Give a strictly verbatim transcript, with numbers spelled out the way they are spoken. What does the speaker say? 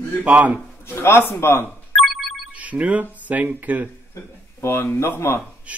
Bahn. Straßenbahn. Schnürsenkel. Boah, nochmal.